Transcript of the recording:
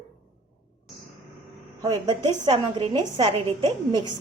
હવે બધી જ સામગ્રીને સારી રીતે મિક્સ.